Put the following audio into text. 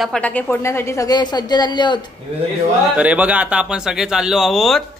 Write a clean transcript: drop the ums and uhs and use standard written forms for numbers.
फटाके फोडण्यासाठी सगळे सज्ज झाले आहोत. तर हे बघा, आता आपण सगळे चाललो आहोत.